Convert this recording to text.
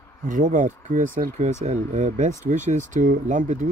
Robert, QSL, QSL. Best wishes to Lampedusa.